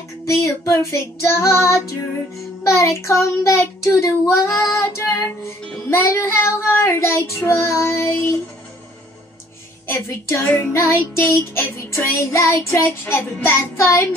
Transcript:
Be a perfect daughter, but I come back to the water, no matter how hard I try. Every turn I take, every trail I track, every path I